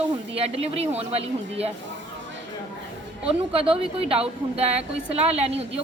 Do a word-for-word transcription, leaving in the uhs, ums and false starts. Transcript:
ہوندی ہے، ڈلیوری ہون والی ہوندی ہے، اوہنوں کدوں وی کوئی ڈاؤٹ ہوندا ہے، کوئی صلاح لینی ہوندی ہے۔